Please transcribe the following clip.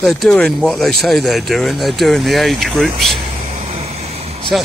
They're doing what they say they're doing. They're doing the age groups. So.